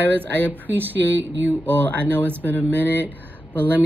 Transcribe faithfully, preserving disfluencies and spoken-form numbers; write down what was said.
I appreciate you all. I know it's been a minute, but let me